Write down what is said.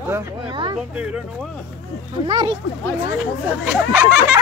Ja. Han er riktig mann.